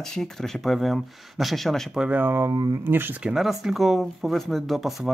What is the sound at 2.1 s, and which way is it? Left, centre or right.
Speech, right.